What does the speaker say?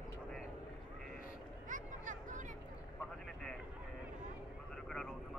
ことで、初めて、マズルクラロ沼。